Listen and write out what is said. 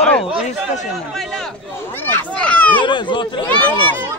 Yeri, zotini.